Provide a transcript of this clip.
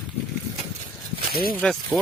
І вже скоро.